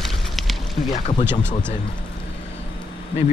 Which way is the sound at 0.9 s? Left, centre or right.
Left.